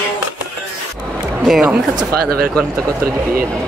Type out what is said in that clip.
Ma come cazzo fai ad avere 44 di piede?